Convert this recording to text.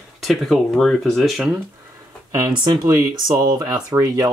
Typical Roo position, and simply solve our three yellow.